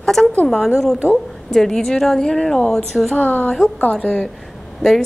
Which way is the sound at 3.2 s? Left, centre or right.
Left.